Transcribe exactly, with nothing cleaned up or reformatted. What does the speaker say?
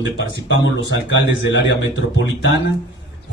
Donde participamos los alcaldes del área metropolitana.